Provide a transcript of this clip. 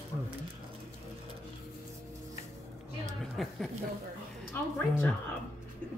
Oh, great job.